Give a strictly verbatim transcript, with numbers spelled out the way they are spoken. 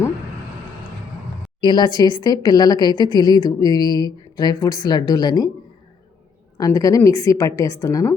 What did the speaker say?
ఇలా చేస్తే పిల్లలకైతే తెలియదు ఇవి డ్రై ఫ్రూట్స్ లడ్డూలని, అందుకని మిక్సీ పట్టేస్తున్నాను.